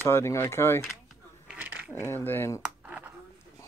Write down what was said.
Rotating okay, and then.